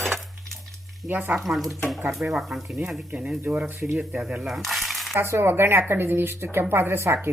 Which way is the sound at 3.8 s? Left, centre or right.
Centre.